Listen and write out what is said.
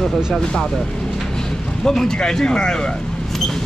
这河虾是大的。我问一个进来无？